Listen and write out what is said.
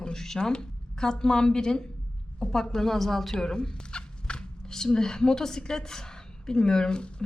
Konuşacağım. Katman 1'in opaklığını azaltıyorum. Şimdi motosiklet bilmiyorum.